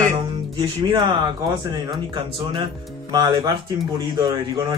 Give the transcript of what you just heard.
Hanno 10.000 cose in ogni canzone, ma le parti in pulito le riconosci.